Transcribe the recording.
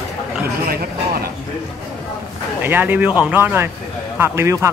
เหมือนอะไรทอดๆอ่ะ ไอ้ยารีวิวของทอดหน่อย ผักรีวิวผัก